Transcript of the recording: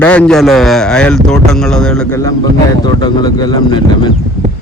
இங்கே அயல் தோட்டங்கள் அதுகளுக்கெல்லாம் வெங்காய தோட்டங்களுக்கெல்லாம் நல்ல.